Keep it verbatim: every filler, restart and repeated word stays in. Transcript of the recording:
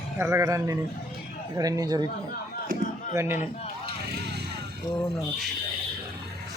ఎర్రగడ్డ అన్నీ ఇక్కడ అన్నీ జరుగుతున్నాయి ఇవన్నీ. ఓం నమః శివాయ.